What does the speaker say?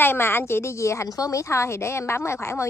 Đây mà anh chị đi về thành phố Mỹ Tho thì để em bấm khoảng bao.